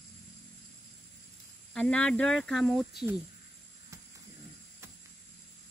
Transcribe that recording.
Another kamote.